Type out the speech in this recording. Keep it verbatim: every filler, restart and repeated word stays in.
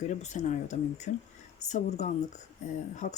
Göre bu senaryoda mümkün. Savurganlık, e,